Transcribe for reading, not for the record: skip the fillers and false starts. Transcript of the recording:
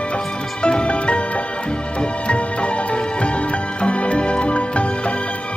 Just reading. Look, pay attention.